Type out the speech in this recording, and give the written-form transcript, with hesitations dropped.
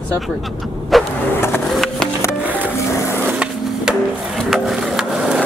Separate.